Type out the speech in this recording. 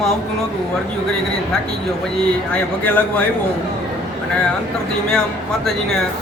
આવતું નહોતું, અરજીઓ કરી કરીને થાકી ગયો. પછી અહીંયા પગે લાગવા આવ્યો હું અને અંતરથી મેં માતાજીને.